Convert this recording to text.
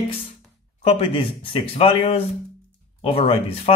Copy these 6 values, overwrite these 5.